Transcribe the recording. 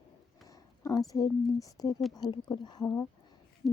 আঁশের নিচ থেকে ভালো করে হাওয়া।